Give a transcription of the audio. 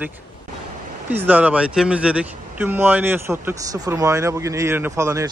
Biz de arabayı temizledik. Dün muayeneye soktuk. Sıfır muayene. Bugün yerini falan her